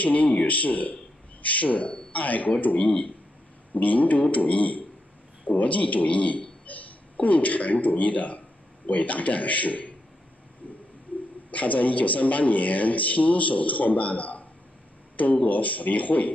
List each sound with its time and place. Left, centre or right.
0.0 s a man's voice: left
11.5 s speech: left
15.4 s speech: left